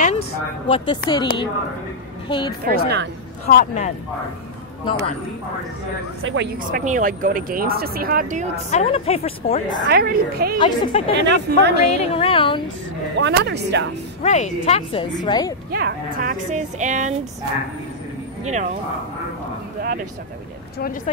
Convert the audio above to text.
And what the city paid for. There's none. Hot men. Not one. It's like, what, you expect me to like go to games to see hot dudes? I don't want to pay for sports. I already paid. I just expect them to be enough money parading around. On other stuff. Right. Taxes, right? Yeah, taxes and, you know, the other stuff that we did. Do you want to just like